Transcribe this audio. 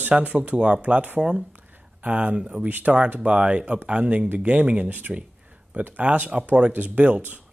Central to our platform, and we start by upending the gaming industry. But as our product is built,